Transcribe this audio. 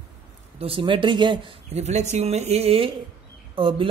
तो सिमेट्रिक है। रिफ्लेक्सिव में ए ए।